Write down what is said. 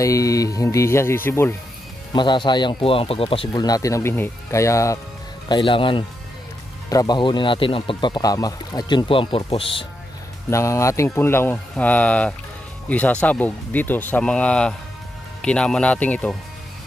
Ay hindi siya sisibol. Masasayang po ang pagpapasibol natin ng binhi. Kaya kailangan trabahunin natin ang pagpapakama. At yun po ang purpose ng ating punlaw isasabog dito sa mga kinama natin ito.